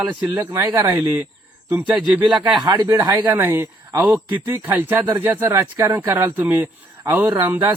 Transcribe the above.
शिल्लक नाही का राहिली? तुमच्या जेबीला काय हाडबीड आहे का नाही? अहो, किती खालच्या दर्जाचं राजकारण कराल तुम्ही? अहो, रामदास.